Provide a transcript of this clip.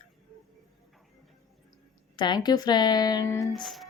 Thank you, friends.